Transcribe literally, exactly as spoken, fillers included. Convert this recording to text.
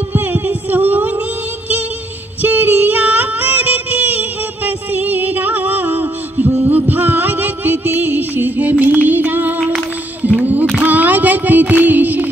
पर सोने की चिड़िया करती है बसेरा, वो भारत देश है मेरा, वो भारत देश।